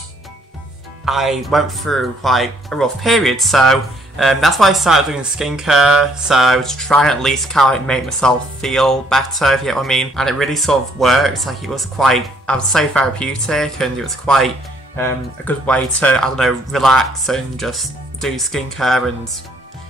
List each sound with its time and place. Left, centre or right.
1.0 s speech: centre